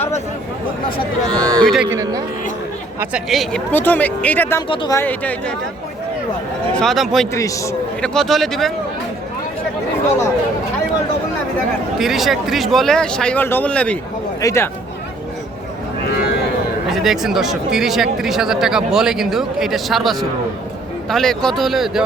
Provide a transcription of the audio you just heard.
দুইটাই কিনেন না? আচ্ছা, এই প্রথমে এইটার দাম কত ভাই? এটা এটা এটা সাদা দাম 35। এটা কত হলে দিবেন? 30-31 বলে, সাইওয়াল ডবল নেবি এইটা। এই যে দেখছেন দর্শক, 30-31 হাজার টাকা বলে, কিন্তু এটা সার বাছুর। তাহলে কত হলে দেওয়া?